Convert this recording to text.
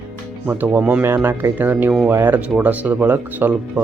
ಮತ್ತು ಒಮ್ಮೊಮ್ಮೆ ಏನಾಕೈತೆ ಅಂದ್ರೆ ನೀವು ವಯರ್ ಜೋಡಿಸೋದ್ ಬಳಕ ಸ್ವಲ್ಪ.